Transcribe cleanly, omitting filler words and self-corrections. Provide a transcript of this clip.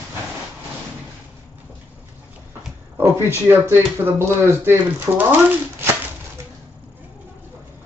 OPC update for the Blues, David Perron.